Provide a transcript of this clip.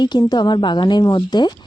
কিন্তু আমার বাগানের মধ্যে।